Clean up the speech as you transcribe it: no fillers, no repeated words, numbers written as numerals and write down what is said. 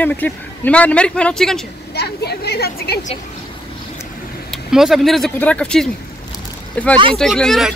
Имаме клип. Намерихме едно циганче. Да, видяхме едно циганче. Може да се абонира за Квадрака в чизми. Е, това е един той гледа.